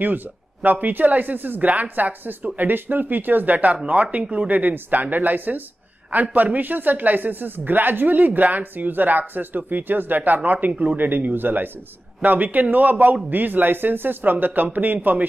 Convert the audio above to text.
user. Now, feature licenses grants access to additional features that are not included in standard license, and permission set licenses gradually grants user access to features that are not included in user license. Now, we can know about these licenses from the company information.